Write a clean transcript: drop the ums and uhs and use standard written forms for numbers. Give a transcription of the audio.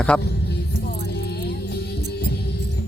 ครับ